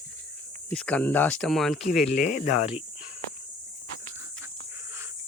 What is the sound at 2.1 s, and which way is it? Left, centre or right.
Speech, left.